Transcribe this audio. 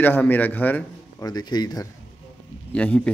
रहा मेरा घर और देखिए इधर यहीं पे।